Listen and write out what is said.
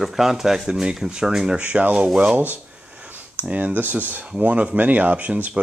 Have contacted me concerning their shallow wells, and this is one of many options, but